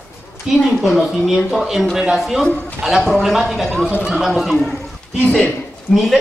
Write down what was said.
Tienen conocimiento en relación a la problemática que nosotros andamos en. Dice,